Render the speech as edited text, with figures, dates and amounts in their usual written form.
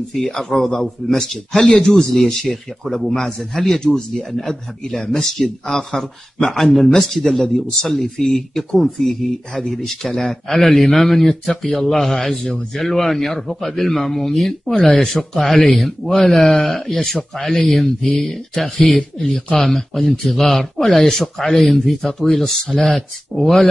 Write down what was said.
في الروضة أو في المسجد. هل يجوز لي يا شيخ، يقول أبو مازن، هل يجوز لي أن أذهب إلى مسجد آخر مع أن المسجد الذي أصلي فيه يكون فيه هذه الإشكالات؟ على الإمام أن يتقي الله عز وجل وأن يرفق بالمأمومين ولا يشق عليهم، ولا يشق عليهم في تأخير الإقامة والانتظار، ولا يشق عليهم في تطويل الصلاة، ولا.